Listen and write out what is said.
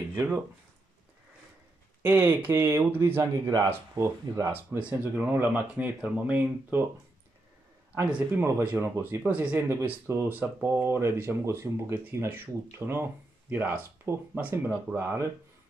Leggerlo, e che utilizza anche il raspo, nel senso che non ho la macchinetta al momento, anche se prima lo facevano così, però si sente questo sapore, diciamo così, un pochettino asciutto, no? Di raspo, ma sempre naturale.